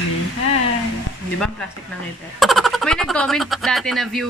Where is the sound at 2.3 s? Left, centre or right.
Centre.